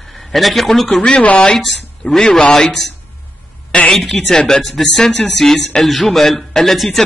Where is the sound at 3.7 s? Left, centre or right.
Left.